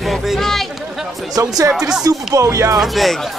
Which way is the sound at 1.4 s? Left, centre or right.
Right.